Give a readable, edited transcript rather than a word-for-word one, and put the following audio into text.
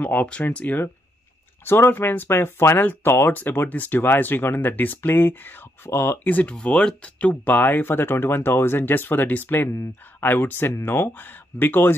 Options here. So overall friends, my final thoughts about this device regarding the display, is it worth to buy for the 21,000 just for the display? I would say no, because